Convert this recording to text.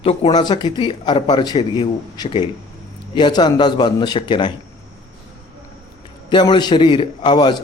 तो कोणाचा किती आरपार छेद घेऊ शकेल याचा अंदाज बांधणं शक्य नाही. त्यामुळे शरीर, आवाज.